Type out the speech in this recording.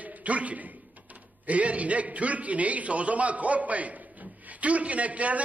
Türk ineği. Eğer inek Türk ineği ise o zaman korkmayın. Türk ineklerine